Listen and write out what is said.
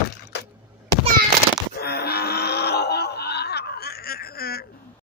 (no speech)